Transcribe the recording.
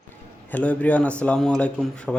Hello everyone, আসসালামু আলাইকুম। সবাই।